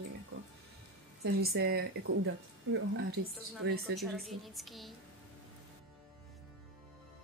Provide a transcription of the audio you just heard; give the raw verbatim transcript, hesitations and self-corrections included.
Jako snaží se je jako udat Jo. a říct To znamínko světu, že jsou čarodějnický.